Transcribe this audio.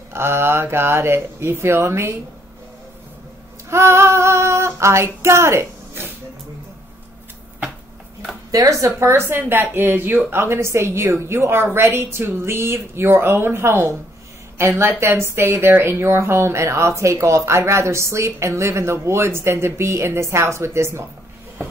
I got it. You feeling me? Ah, I got it. There's a person that is you. I'm going to say you. You are ready to leave your own home and let them stay there in your home and I'll take off. I'd rather sleep and live in the woods than to be in this house with this mother.